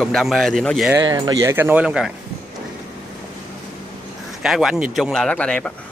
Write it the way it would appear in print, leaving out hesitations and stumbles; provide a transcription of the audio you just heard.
Cùng đam mê thì nó dễ kết nối lắm các bạn. Cá của anh nhìn chung là rất là đẹp á.